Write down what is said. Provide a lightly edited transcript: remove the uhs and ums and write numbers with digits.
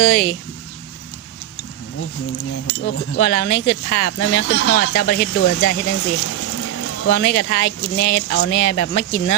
ย โอ้ย นี่ไง ว่าหลังในคือภาพนะแม่ คือฮอดจ้า บ่ได้เฮ็ดโดนจ้า เฮ็ดจั่งซี้ วางในกระทายกินแน่ เฮ็ดเอาแน่ แบบมากินเนาะ